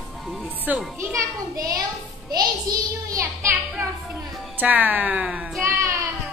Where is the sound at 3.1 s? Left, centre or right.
Right.